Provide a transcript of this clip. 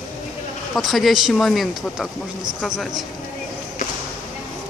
Подходящий момент, вот так можно сказать.